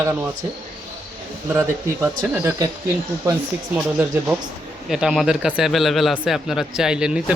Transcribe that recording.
লাগানো আছে, আপনারা দেখতেই পাচ্ছেন। এটা ক্যাটকিন 2.6 মডেলের যে বক্স, এটা আমাদের কাছে অ্যাভেলেবেল আছে, আপনারা চাইলে নিতে।